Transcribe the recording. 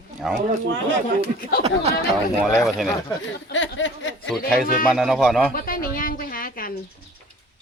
เอา เอาหัวแล้ววะทีนี้ สูตรใครสูตรมันนะเนาะพ่อเนาะ บ่ต้องได้ย่างไปหากัน